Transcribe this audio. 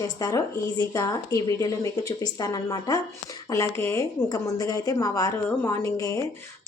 చేస్తారో ఈజీగా ఈ వీడియోలో మీకు చూపిస్తానన్నమాట. అలాగే ఇంకా ముందుగా అయితే మా వారు మార్నింగే.